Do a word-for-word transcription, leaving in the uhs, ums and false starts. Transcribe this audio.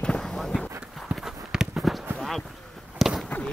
Bravo.